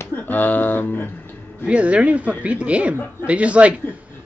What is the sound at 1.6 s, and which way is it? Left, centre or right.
A man's voice, centre.